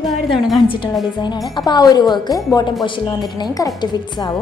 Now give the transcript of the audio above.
ഒരുപാട് തവണ കാണിച്ചിട്ടുള്ള ഡിസൈനാണ്. അപ്പോൾ ആ ഒരു വർക്ക് ബോട്ടം പോർഷനിൽ വന്നിട്ടുണ്ടെങ്കിൽ കറക്റ്റ് ഫിക്സ് ആവും.